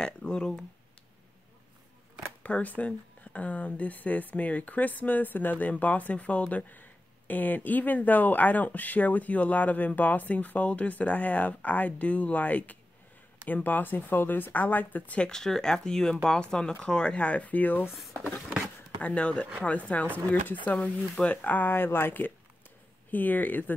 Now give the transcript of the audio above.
That little person. This says Merry Christmas, another embossing folder. And even though I don't share with you a lot of embossing folders that I have, I do like embossing folders. I like the texture after you emboss on the card, how it feels. I know that probably sounds weird to some of you, but I like it. Here is